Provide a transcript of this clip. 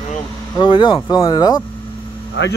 What are we doing? Filling it up?